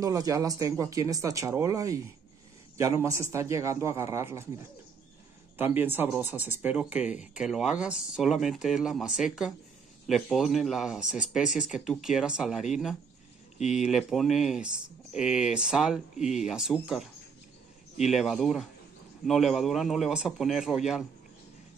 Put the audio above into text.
Ya las tengo aquí en esta charola y ya nomás están llegando a agarrarlas, miren. Están bien sabrosas, espero que lo hagas. Solamente es la maseca, le pones las especies que tú quieras a la harina y le pones sal y azúcar y levadura. No, levadura no le vas a poner, royal.